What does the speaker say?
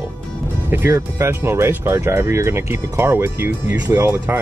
If you're a professional race car driver, you're going to keep a car with you usually all the time.